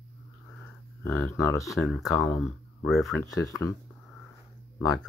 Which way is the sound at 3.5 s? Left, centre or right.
Centre.